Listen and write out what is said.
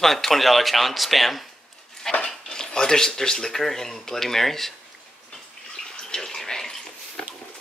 My $20 challenge, Spam. Oh, there's liquor in Bloody Marys? You're joking, right?